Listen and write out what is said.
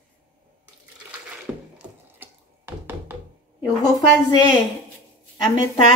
Eu vou fazer a metade.